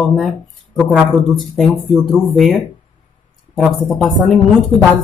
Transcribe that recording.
né? Procurar produtos que tenham filtro UV para você estar passando, e muito cuidado.